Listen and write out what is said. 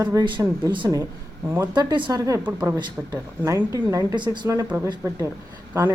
Reservation బిల్స్ని మొదటిసారిగా ఎప్పుడు ప్రవేశపెట్టారు? 1996లోనే ప్రవేశపెట్టారు. కానీ